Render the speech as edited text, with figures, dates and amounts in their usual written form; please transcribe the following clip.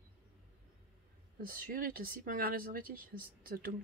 Das ist schwierig, das sieht man gar nicht so richtig. Das ist so dunkel.